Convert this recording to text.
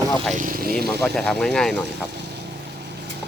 ไผ่ตัวนี้มันก็จะทำง่ายๆหน่อยครับ